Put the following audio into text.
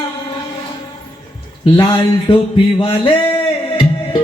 लाल टोपी वाले.